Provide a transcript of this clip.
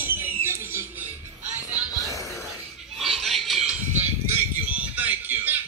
Magnificently. I found mine already. Thank you. Thank you all. Thank you.